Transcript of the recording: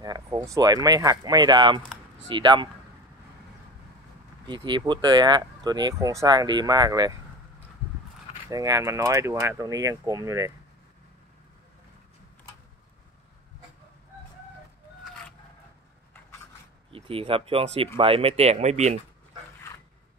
โค้งสวยไม่หักไม่ดามสีดำ PT ผู้เตยฮะตัวนี้โครงสร้างดีมากเลย ใช้งานมันน้อยดูฮะตรงนี้ยังกลมอยู่เลย PT ครับช่วง10ใบไม่แตกไม่บิน